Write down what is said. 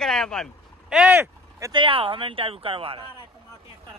रहे अपन। ए, इते आओ, हम इंटरव्यू करवा रहे।